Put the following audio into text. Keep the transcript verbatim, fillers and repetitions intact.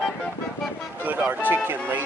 Good articulation.